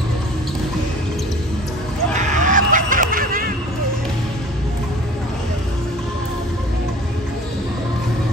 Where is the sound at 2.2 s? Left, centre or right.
Right.